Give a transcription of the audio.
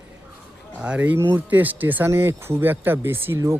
আর এই মুহূর্তে স্টেশনে খুব একটা বেশি লোক।